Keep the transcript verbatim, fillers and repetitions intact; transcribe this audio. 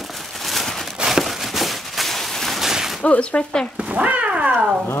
Oh, it's right there. Wow.